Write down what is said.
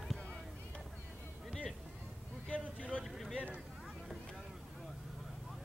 Vinícius, por que não tirou de primeira?